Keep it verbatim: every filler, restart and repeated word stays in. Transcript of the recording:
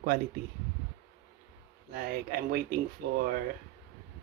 Quality. Like, I'm waiting for.